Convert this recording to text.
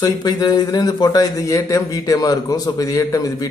So இப்போ இதுலேருந்து போட்டால் இது ஏ டேம் பி டேமாக இருக்கும். ஸோ இப்போ இது ஏ டேம், இது பி.